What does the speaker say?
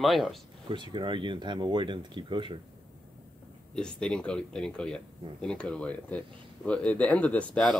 My horse. Of course, you can argue in time of war he didn't keep kosher. They didn't go yet. They didn't go to war yet. At the end of this battle.